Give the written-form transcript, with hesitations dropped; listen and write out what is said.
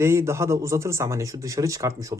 D'yi daha da uzatırsam hani şu dışarı çıkartmış olurum.